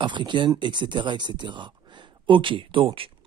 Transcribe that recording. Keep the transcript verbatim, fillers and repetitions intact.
Africaine, et cetera, et cetera. Ok, donc.